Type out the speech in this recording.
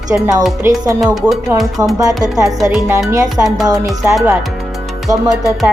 ફ્રેક્ચરના ઓપરેશનો, ગોઠણ, ખંભા તથા શરીરના અન્ય સાંધાઓની સારવાર, કમર તથા